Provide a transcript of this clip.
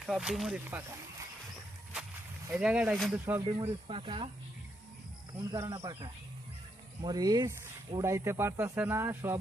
সব মরিচ পাকা। এই জায়গাটায় কিন্তু সব মরিচ পাকা। কোন কারণে পাকা? মরিচ উড়াইতে পারতাছে না সব।